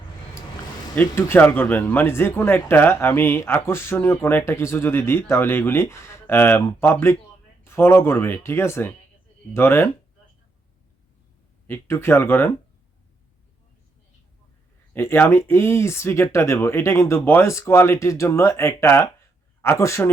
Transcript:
একটু খেয়াল করবেন, মানে যে কোনো একটা আমি আকর্ষণীয় কোনো একটা কিছু যদি দিই তাহলে এগুলি পাবলিক ফলো করবে, ঠিক আছে? ধরেন একটু খেয়াল করেন, আমি এই স্পিকারটা দেব, এটা কিন্তু ভয়েস কোয়ালিটির জন্য একটা আকর্ষণীয়।